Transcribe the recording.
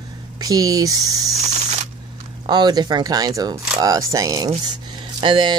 peace, all different kinds of sayings. And then